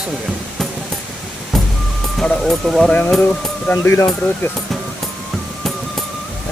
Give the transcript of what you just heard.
അവിടെ ഓട്ടുപാറയെന്നൊരു 2 കിലോമീറ്റർ വ്യത്യാസം.